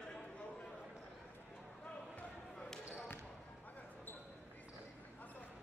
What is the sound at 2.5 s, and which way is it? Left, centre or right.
Basketball bounce, centre.